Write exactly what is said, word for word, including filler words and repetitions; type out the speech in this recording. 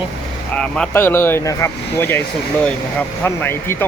อ่า master เลยนะครับ ตัวใหญ่สุดเลยนะครับ ท่านไหนที่ต้อง